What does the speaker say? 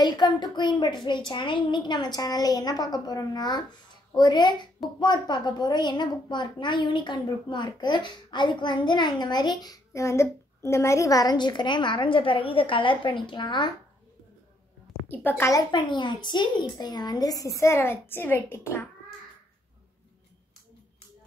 Welcome to Queen Butterfly channel. இன்றைக்கி நம்ம சேனலில் என்ன பார்க்க போகிறோம்னா ஒரு புக் மார்க் பார்க்க போகிறோம். என்ன புக் மார்க்னா unicorn book mark. அதுக்கு வந்து நான் இந்த மாதிரி வரைஞ்சிக்கிறேன். வரைஞ்ச பிறகு இதை கலர் பண்ணிக்கலாம். இப்போ கலர் பண்ணியாச்சு. இப்போ இதை வந்து சிசரை வச்சு வெட்டிக்கலாம்.